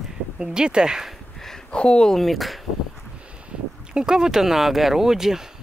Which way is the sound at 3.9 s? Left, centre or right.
Centre.